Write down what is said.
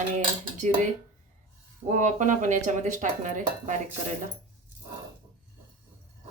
आणि जिरे, ओवा पण आपण याच्यामध्येच टाकणार आहे बारीक करायला.